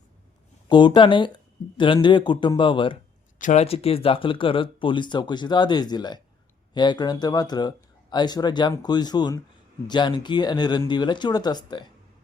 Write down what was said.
कोर्टाने रणदिवे कुटुंबावर छळाची केस दाखल करत पोलीस चौकशीचा आदेश दिलाय. हे ऐकल्यानंतर मात्र ऐश्वर्या जाम खुश होऊन जानकी आणि रणदिवेला चिडत असते.